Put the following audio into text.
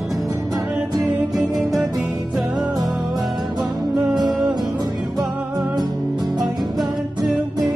My dear King Incognito, I wonder who you are. Are you blind to me?